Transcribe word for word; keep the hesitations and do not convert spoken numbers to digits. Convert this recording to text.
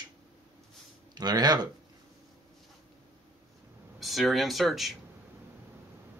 There you have it. Syrian search.